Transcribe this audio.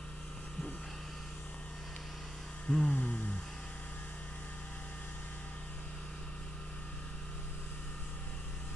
うん。